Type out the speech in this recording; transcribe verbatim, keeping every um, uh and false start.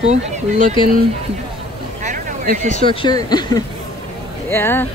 Looking infrastructure. Yeah.